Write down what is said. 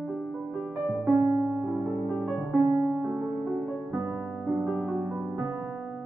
(no speech)